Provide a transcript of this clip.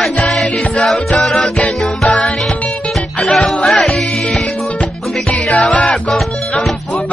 Elisa utoroke nyumbani, atauharibu ubikira wako na mfupa.